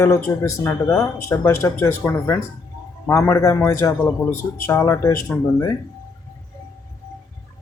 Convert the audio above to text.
చూపిస్తున్నట్టుగా step by step చేసుకోండి friends. మామిడికాయ మోయి చేపల పులుసు చాలా టేస్ట్ ఉంటుంది.